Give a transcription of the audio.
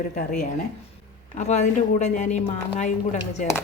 ഒരു കറിയാണ്. അപ്പോൾ അതിന്റെ കൂടെ ഞാൻ ഈ മാങ്ങായും കൂടെ അങ്ങ് ചേർത്ത്.